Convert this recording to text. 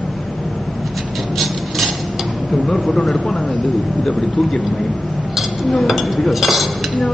இன்னொரு ஃபோட்டோ ஒன்று எடுப்போம். நாங்கள் இதை அப்படி தூக்கிடுவோம். No. Because No.